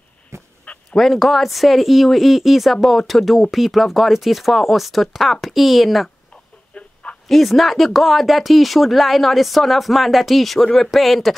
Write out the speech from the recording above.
When God said he is about to do, people of God, it is for us to tap in. He's not the God that he should lie, nor the Son of Man that he should repent.